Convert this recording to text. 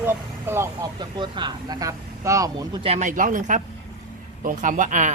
ตัวกล่องออกจากตัวถาดนะครับ ก็หมุนกุญแจมาอีกล็อกหนึ่งครับ ตรงคำว่า R.